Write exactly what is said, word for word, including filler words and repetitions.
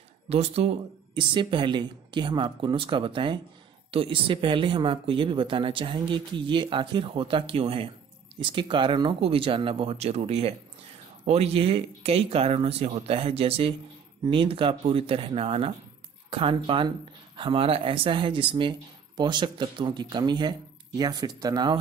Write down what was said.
दोस्तों, इससे पहले कि हम आपको नुस्खा बताएं तो इससे पहले हम आपको ये भी बताना चाहेंगे कि ये आखिर होता क्यों है। इसके कारणों को भी जानना बहुत ज़रूरी है और ये कई कारणों से होता है, जैसे नींद का पूरी तरह न आना, खान पान हमारा ऐसा है जिसमें पोषक तत्वों की कमी है, या फिर तनाव।